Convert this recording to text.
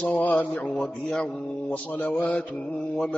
صوامع وبيع وصلوات.